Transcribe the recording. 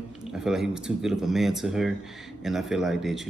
I feel like he was too good of a man to her, and I feel like that, you